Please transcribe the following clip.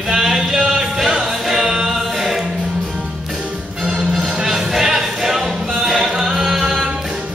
That you're gonna. Now Daddy don't mind.